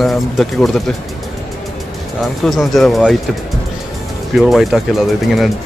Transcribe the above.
ഇതൊക്കെ കൊടുത്തിട്ട്. Land cruise എന്ന് വെച്ചാൽ white, pure white ആക്കിയല്ല, അത് ഇതിങ്ങനെ.